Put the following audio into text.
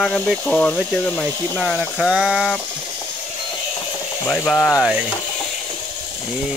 กันไปก่อนไว้เจอกันใหม่คลิปหน้านะครับ บ๊ายบาย นี่